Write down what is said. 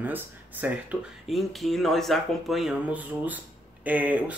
Certo? Em que nós acompanhamos os